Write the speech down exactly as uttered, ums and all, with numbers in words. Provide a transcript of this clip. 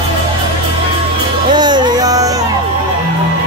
Here we are.